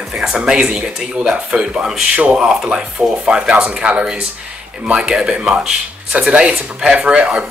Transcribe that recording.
And think that's amazing, you get to eat all that food, but I'm sure after like 4,000 or 5,000 calories, it might get a bit much. So today, to prepare for it, I've